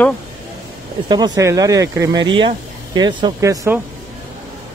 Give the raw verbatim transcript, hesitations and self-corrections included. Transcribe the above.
Estamos en el área de cremería, queso, queso.